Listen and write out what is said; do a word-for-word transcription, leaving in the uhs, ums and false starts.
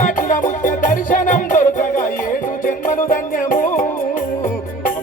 ముత్య దర్శనం దొరకగా ఏడు జన్మలు ధన్యము.